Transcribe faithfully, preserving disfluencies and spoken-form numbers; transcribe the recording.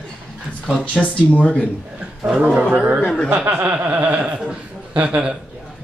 It's called Chesty Morgan. I remember her. I remember.